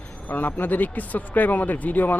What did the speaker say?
কারণ আপনাদের একটি সাবস্ক্রাইব আমাদের ভিডিও।